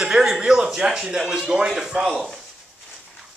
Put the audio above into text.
The very real objection that was going to follow.